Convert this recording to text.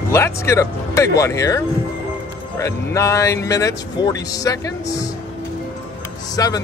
Let's get a big one here. We're at 9 minutes, 40 seconds. 7.